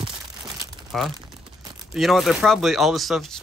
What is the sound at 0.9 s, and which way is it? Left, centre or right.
Speech, centre.